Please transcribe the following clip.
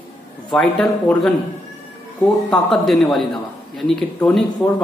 Vital organ को ताकत देने वाली दवा, यानी कि टॉनिक फॉर।